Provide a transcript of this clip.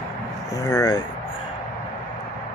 All right.